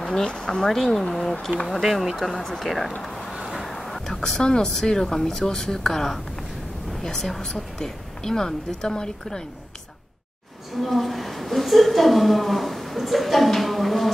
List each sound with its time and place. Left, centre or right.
0.0 s a sound: centre
0.3 s speech: centre
0.7 s a woman's voice: centre
1.8 s speech: centre
2.1 s speech: centre
3.0 s a sound: centre
3.7 s a sound: centre
4.4 s a woman's voice: centre
10.8 s a woman's voice: centre